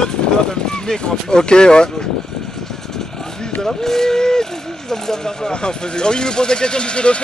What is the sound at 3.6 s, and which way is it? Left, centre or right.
Speech, centre.